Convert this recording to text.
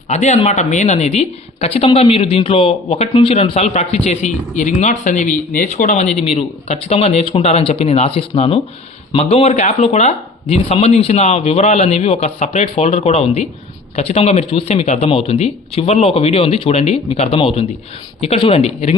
అదే అన్నమాట మెయిన్ అనేది. ఖచ్చితంగా మీరు దీంట్లో 1 నుంచి 2 సార్లు ప్రాక్టీస్ చేసి ఈ రింగ్ నాట్స్ అనేవి నేర్చుకోవడం అనేది మీరు ఖచ్చితంగా నేర్చుకుంటారని చెప్పి నేను ఆశిస్తున్నాను. మగ్గం వర్క్ యాప్లో కూడా దీనికి సంబంధించిన వివరాలు అనేవి ఒక సపరేట్ ఫోల్డర్ కూడా ఉంది. ఖచ్చితంగా మీరు చూస్తే మీకు అర్థమవుతుంది. చివరిలో ఒక వీడియో ఉంది, చూడండి, మీకు అర్థమవుతుంది. ఇక్కడ చూడండి, రింగ్.